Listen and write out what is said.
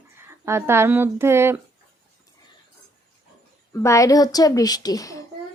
আর তার মধ্যে বাইরে হচ্ছে বৃষ্টি।